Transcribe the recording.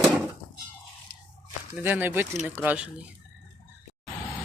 Ніде не битий, не крашений.